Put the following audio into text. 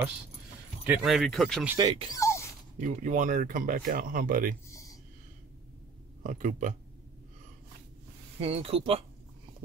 Getting ready to cook some steak. You want her to come back out, huh, buddy? Huh, Koopa? Koopa?